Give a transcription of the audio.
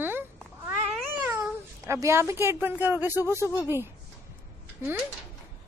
अब यहाँ भी गेट बंद करोगे सुबह सुबह भी?